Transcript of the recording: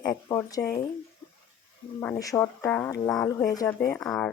এক পর্যায়ে মানে সরটা লাল হয়ে যাবে আর।